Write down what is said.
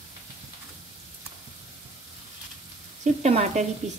सिर्फ टमाटर ही पीसे।